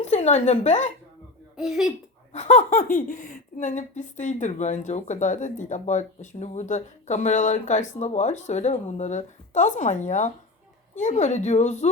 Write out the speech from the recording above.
Senin annen be? Evet. Ay, senin annen pis değildir bence. O kadar da değil. Abartma. Şimdi burada kameraların karşısında var. Söyleme bunları. Tazman ya. Niye böyle diyorsun?